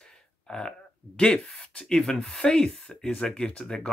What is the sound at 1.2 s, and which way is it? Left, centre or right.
Speech, left.